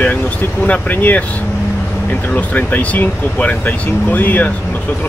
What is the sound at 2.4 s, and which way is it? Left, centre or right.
Speech, left.